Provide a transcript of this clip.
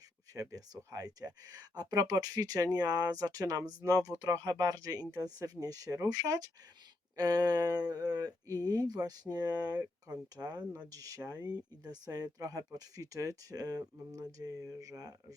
U siebie, słuchajcie. A propos ćwiczeń, ja zaczynam znowu trochę bardziej intensywnie się ruszać. I właśnie kończę na dzisiaj. Idę sobie trochę poćwiczyć. Mam nadzieję, że